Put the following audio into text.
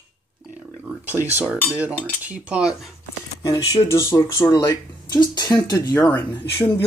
And we're going to replace our lid on our teapot. And it should just look sort of like just tinted urine. It shouldn't be